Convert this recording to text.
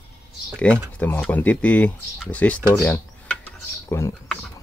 Okay, ito mga quantity, resistor, yan.